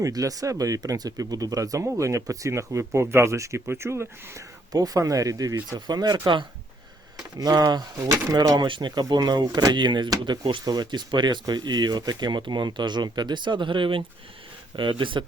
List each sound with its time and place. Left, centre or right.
0.0 s speech: right
4.7 s speech: right
7.3 s speech: right
7.9 s speech: right
8.5 s speech: right